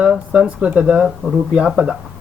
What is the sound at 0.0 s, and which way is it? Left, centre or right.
Speech, centre.